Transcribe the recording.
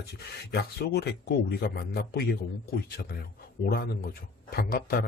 약속을 했고 우리가 만났고 얘가 웃고 있잖아요. 오라는 거죠. 반갑다라는.